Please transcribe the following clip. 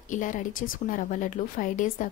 ఇలా రెడీ చేసుకున్న రవ్వ లడ్లు 5 డేస్ దాకా.